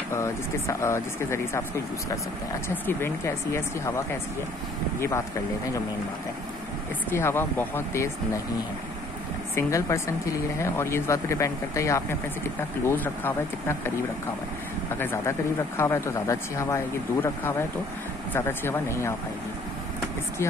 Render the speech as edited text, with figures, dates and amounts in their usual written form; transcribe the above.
जिसके ज़रिए से आप इसको यूज़ कर सकते हैं। अच्छा, इसकी विंड कैसी है, इसकी हवा कैसी है, ये बात कर लेते हैं जो मेन बात है। इसकी हवा बहुत तेज़ नहीं है, सिंगल पर्सन के लिए है और ये इस बात पर डिपेंड करता है आपने अपने से कितना क्लोज़ रखा हुआ है, कितना करीब रखा हुआ है। अगर ज़्यादा करीब रखा हुआ है तो ज़्यादा अच्छी हवा आएगी, दूर रखा हुआ है तो ज़्यादा अच्छी हवा नहीं आ पाएगी। इसकी।